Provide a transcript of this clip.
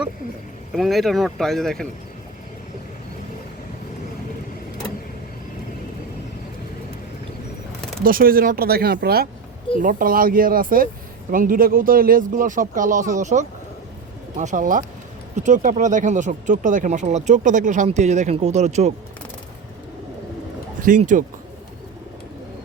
এবং এটা নটটা, এই যে দেখেন। দর্শক, এই যে নটটা দেখেন আপনারা, নটটা লাল গিয়ার আছে এবং দুইটা কবুতরের লেজগুলো সব কালো আছে দর্শক, মাশাআল্লাহ। তো চোখটা আপনারা দেখেন দর্শক, চোখটা দেখেন মাশাআল্লাহ, চোখটা দেখলে শান্তি। এই যে দেখেন কবুতরের চোখ, রিং চোখ।